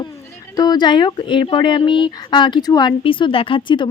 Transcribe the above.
তো যাই হোক, এরপরে আমি কিছু ওয়ান পিসও দেখাচ্ছি।